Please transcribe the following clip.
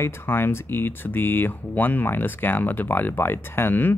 times e to the 1 minus gamma divided by 10.